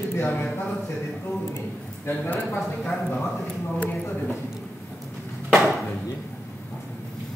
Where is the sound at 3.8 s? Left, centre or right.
Left.